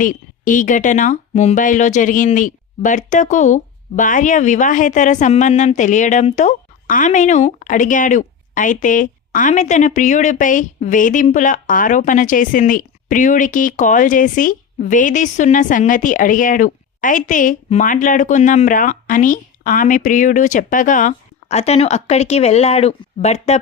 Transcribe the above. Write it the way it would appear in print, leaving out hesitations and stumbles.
ఈ ఘటన ముంబైలో జరిగింది. భర్తకు భార్య వివాహేతర సంబంధం తెలియడంతో ఆమెను అడిగాడు. అయితే ఆమె తన ప్రియుడిపై వేధింపుల ఆరోపణ చేసింది. ప్రియుడికి కాల్ చేసి వేధిస్తున్న సంగతి అడిగాడు. అయితే మాట్లాడుకుందాం రా అని ఆమె ప్రియుడు చెప్పగా అతను అక్కడికి వెళ్ళాడు. భర్త.